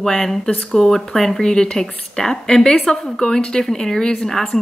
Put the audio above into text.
when the school would plan for you to take STEP. And based off of going to different interviews and asking